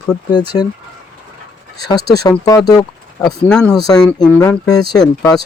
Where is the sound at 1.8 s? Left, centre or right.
Centre.